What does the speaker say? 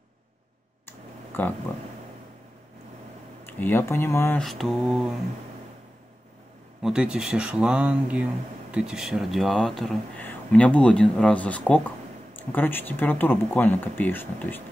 Как бы. Я понимаю, что вот эти все шланги, вот эти все радиаторы. У меня был один раз заскок. Ну, короче, температура буквально копеечная. То есть.